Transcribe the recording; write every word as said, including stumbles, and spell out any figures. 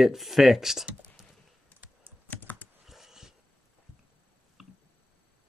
Fixed.